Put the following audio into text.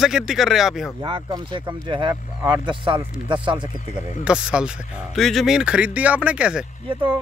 से खेती कर रहे हैं आप यहाँ? यहाँ कम से कम जो है 8-10 साल, 10 साल से खेती कर रहे हैं। 10 साल से। हाँ। तो ये जमीन खरीदी आपने कैसे? ये तो।